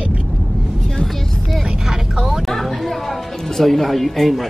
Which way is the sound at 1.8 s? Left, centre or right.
Centre.